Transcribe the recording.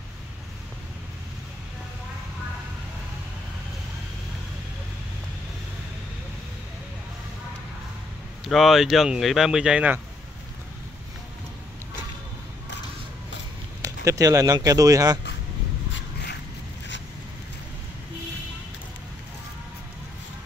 Rồi dừng, nghỉ 30 giây nè. Tiếp theo là nâng cao đuôi ha.